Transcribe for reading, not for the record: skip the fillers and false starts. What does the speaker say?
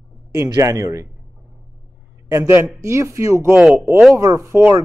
in January. And then if you go over 4